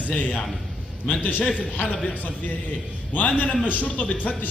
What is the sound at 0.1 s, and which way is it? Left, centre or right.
A man's voice, left.